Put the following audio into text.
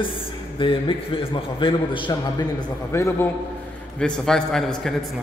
די מקווה איז נאך available, די שם הבנין איז נאך available. ווער ס'ווייסט איינער וואס קען נוצן.